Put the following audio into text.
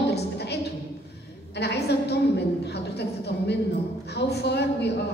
Models بتاعتهم. أنا عايزه اطمن حضرتك، تطمنا how far we are.